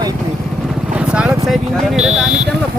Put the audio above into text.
माहीत नाही. पण साळक साहेब इंजिनियर आहेत, आम्ही त्यांना फोन.